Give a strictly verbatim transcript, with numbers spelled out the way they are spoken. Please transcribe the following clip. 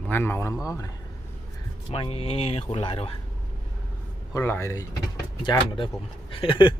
งานเหมาน้ำอ้อนี่ ไม่คนหลายด้วย คนหลายเลย ย่านเราได้ผม